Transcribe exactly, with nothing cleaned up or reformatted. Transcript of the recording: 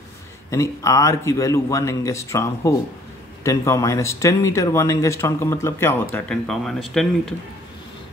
यानी आर की value one angstrom हो, ten power minus ten meter. One angstrom का मतलब क्या होता है? Ten power minus ten meter.